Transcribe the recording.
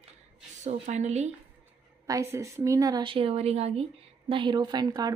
So finally Pisces, ಮೀನರಾಶಿಯವರಿಗಾಗಿ the ಹೈರೋಫೆಂಟ್ card.